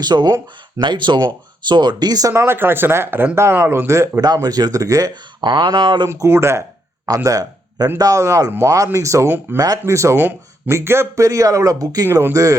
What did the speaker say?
ஷோவும் night ஷோவும். So டீசெண்டான கலெக்ஷனை ரெண்டாவது நாள் வந்து விடாமுயற்சி எடுத்திருக்கு. ஆனாலும் கூட அந்த ரெண்டாவது நாள் மார்னிங் ஷோவும் மேட்னி ஷோவும் மிகப்பெரிய அளவில் புக்கிங்கில் வந்து